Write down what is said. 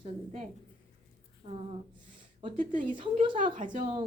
주셨는데 어쨌든 이 선교사 과정.